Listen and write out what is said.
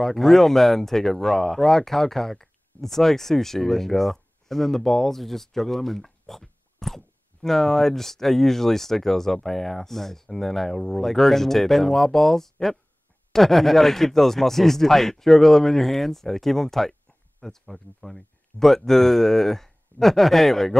Raw cock. Real men take it raw. Raw cow cock. It's like sushi, Delicious. Ringo. And then the balls, you just juggle them and... No, I usually stick those up my ass. Nice. And then I regurgitate them. Benoit balls? Yep. You got to keep those muscles tight. Juggle them in your hands? Got to keep them tight. That's fucking funny. But anyway,